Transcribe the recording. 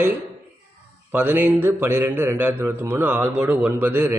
15/12/2023, ஆல்போர்டு 9.